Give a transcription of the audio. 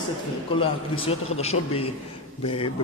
וכל הכנסיות החדשות.